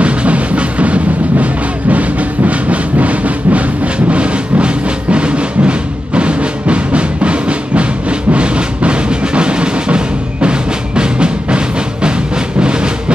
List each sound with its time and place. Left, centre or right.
0.0 s music: right